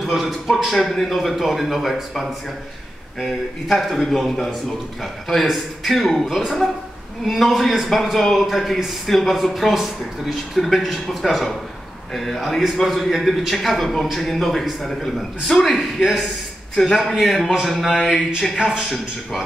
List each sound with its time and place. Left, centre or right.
0.0 s a man's voice: centre